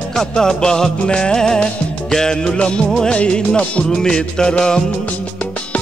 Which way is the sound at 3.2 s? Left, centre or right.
Left.